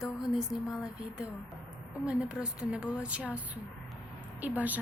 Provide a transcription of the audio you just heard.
Довго не знімала відео. У мене просто не було часу і бажання.